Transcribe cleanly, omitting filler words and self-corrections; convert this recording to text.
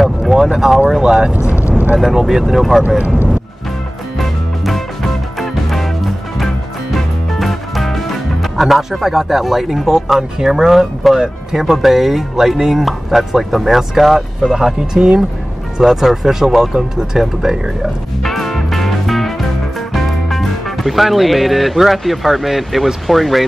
Have 1 hour left, and then we'll be at the new apartment. I'm not sure if I got that lightning bolt on camera, but Tampa Bay Lightning, that's like the mascot for the hockey team. So that's our official welcome to the Tampa Bay area. We finally made it. We're at the apartment. It was pouring rain.